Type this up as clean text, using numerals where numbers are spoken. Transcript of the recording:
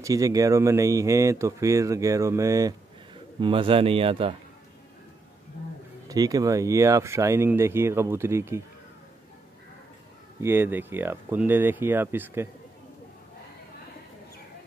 चीज़ें गैरों में नहीं हैं तो फिर गैरों में मज़ा नहीं आता। ठीक है भाई, ये आप शाइनिंग देखिए कबूतरी की, ये देखिए आप कुंदे देखिए आप इसके।